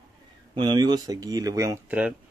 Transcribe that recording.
Bueno amigos, aquí les voy a mostrar.